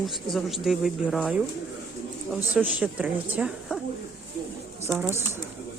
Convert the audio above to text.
Завжди вибираю. А ось ще третя. Ха. Зараз.